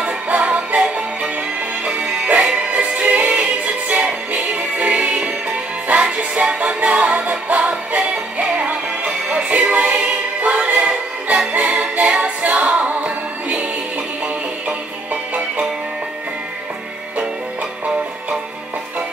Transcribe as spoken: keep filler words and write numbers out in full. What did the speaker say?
Puppet. Break the strings and set me free. Find yourself another puppet, yeah. 'Cause you ain't pulling nothing else on me.